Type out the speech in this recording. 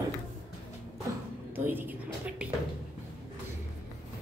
ഇരിക്കും നമ്മുടെ പട്ടി.